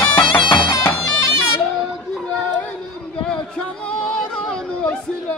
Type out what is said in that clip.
Elimde çamurunu sile.